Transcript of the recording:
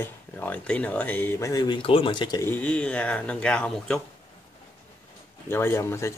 Rồi tí nữa thì mấy viên cuối mình sẽ chỉ nâng cao hơn một chút. Rồi bây giờ mình sẽ.